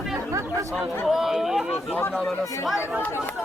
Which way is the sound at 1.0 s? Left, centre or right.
Centre.